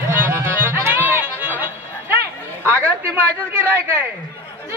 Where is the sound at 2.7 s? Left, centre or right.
Right.